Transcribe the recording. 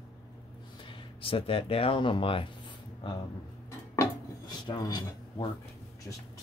Set that down on my stone work just